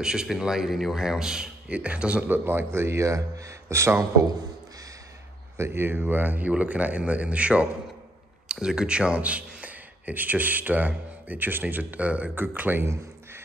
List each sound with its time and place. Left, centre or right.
0.0 s a man's voice: centre
2.2 s a man's voice: right
5.6 s a man's voice: right
12.8 s a sound: right